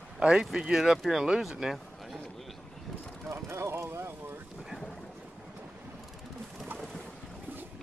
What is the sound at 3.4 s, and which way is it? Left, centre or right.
Speech, right.